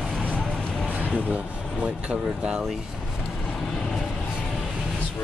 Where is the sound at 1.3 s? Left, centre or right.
Right.